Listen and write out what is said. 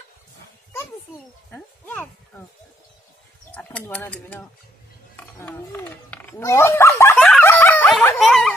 ক'ত দিছিলি? হা? Yes. অ। হাতখন ধোৱা নাই তুমি ন?